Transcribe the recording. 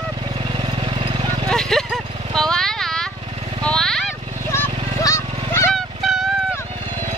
ปะวานเหรอปะวาน